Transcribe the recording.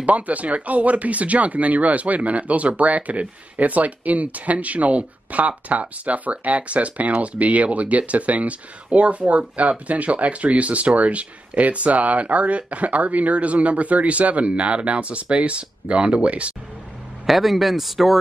Bump this and you're like, oh, what a piece of junk. And then you realize, wait a minute, those are bracketed. It's like intentional pop-top stuff for access panels to be able to get to things or for potential extra use of storage. It's an RV Nerdism number 37, not an ounce of space gone to waste. Having been stored